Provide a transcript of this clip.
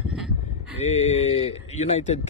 Eh, United.